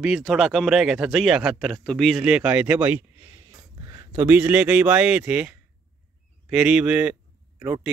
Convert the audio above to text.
बीज थोड़ा कम रह गया था जइया खातर, तो बीज लेकर आए थे भाई। तो बीज लेकर ही आए थे, फिर ही रोटी।